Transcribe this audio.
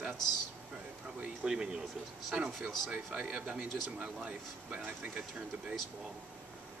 That's probably. What do you mean you don't feel safe? I don't feel safe. I mean, just in my life, but I think I turned to baseball.